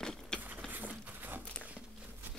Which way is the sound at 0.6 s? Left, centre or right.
Right.